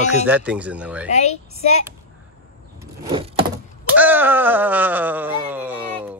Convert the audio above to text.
Because that thing's in the way. Ready, set. Oh!